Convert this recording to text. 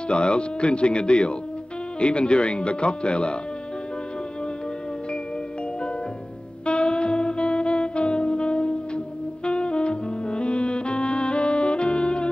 Styles clinching a deal, even during the cocktail hour.